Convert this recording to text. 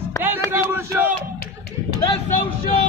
That's our show. That's our show.